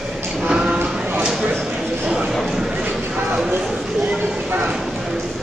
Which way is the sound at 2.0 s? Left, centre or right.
Centre.